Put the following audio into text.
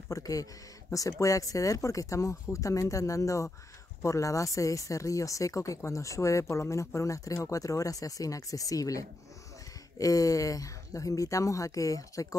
Porque no se puede acceder porque estamos justamente andando por la base de ese río seco que cuando llueve por lo menos por unas 3 o 4 horas se hace inaccesible. Los invitamos a que recorran.